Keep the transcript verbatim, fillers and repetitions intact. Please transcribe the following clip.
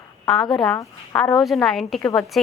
ఆగరా, ఆ రోజు నా ఇంటికి వచ్చి.